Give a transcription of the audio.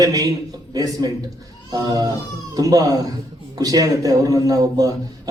Main basement. ತುಂಬ ಖುಷಿಯಾಗುತ್ತೆ ಅವರು ನನ್ನ ಒಬ್ಬ.